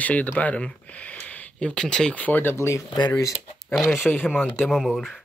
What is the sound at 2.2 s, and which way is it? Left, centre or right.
Speech, left.